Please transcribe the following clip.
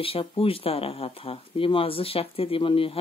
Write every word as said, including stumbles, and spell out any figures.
पूजता रहा था। यम ज़ शख्सियत यमन।